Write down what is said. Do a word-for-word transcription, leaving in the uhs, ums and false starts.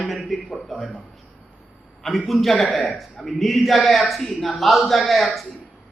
Maintain করতে হয় মানুষ। আমি কোন জায়গাটায় আছি, আমি নীল জায়গায় আছি না লাল জায়গায় আছি।